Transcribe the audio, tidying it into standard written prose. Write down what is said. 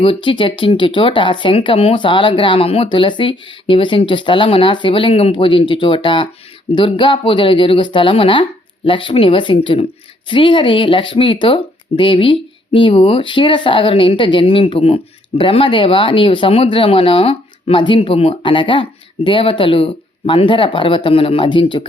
గూర్చి చర్చించు చోట శంఖము, సాలగ్రామము, తులసి నివసించు స్థలమున శివలింగం పూజించు చోట దుర్గా పూజలు జరుగు స్థలమున లక్ష్మి నివసించును. శ్రీహరి లక్ష్మితో, దేవి, నీవు క్షీరసాగరుని ఇంట జన్మింపుము. బ్రహ్మదేవ, నీవు సముద్రమును మధింపుము అనగా దేవతలు మందర పర్వతమును మధించు.